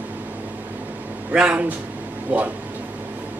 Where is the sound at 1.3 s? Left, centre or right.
Centre.